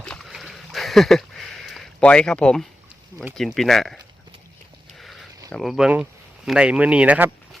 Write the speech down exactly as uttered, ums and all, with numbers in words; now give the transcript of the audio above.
ปล่อยครับผม มากินปีหน้า เอามาเบิ้งได้มื้อนี้นะครับ